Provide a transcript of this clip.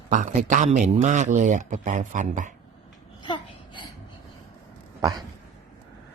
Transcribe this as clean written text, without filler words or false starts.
ปากไทก้าเหม็นมากเลยอะไปแปรงฟันไป ไป